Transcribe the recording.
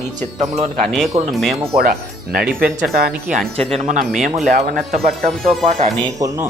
నీ చిత్తంలోనికి అనేకులను మేము కూడా నడిపించటానికి అంత్యదినమున మేము లేవనెత్తబట్టంతో పాటు అనేకులను.